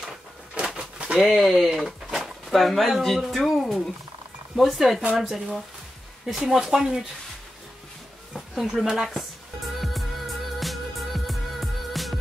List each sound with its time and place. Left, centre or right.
0.6 s pigeon: right
1.2 s speech: centre
1.7 s drawer open or close: centre
3.3 s speech: centre
8.3 s a sound: centre
8.8 s music: centre